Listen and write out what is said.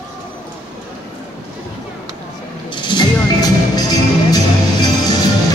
Ayun.